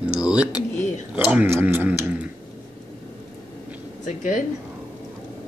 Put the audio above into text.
Lick. Yeah. Is it good?